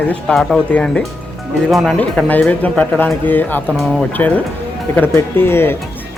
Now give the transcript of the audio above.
Start అవుతాయండి. ఇదిగోనండి, ఇక్కడ నైవేద్యం పెట్టడానికి అతను వచ్చాడు. ఇక్కడ పెట్టి.